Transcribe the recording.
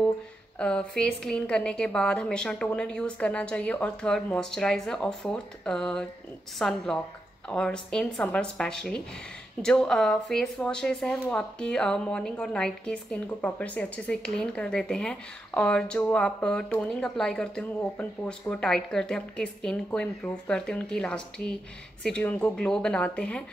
Face clean करने के बाद हमेशा टोनर यूज़ करना चाहिए और थर्ड मॉइस्चराइज़र और fourth sun block. और in summer specially जो फेस वॉशेस है वो आपकी मॉर्निंग और नाइट की स्किन को प्रॉपर से अच्छे से क्लीन कर देते हैं और जो आप टोनिंग अप्लाई करते हो वो ओपन पोर्स को टाइट करते हैं, आपकी स्किन को इम्प्रूव करते हैं, उनकी इलास्टिसिटी, उनको ग्लो बनाते हैं।